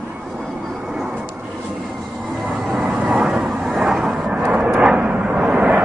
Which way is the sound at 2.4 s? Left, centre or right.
Right.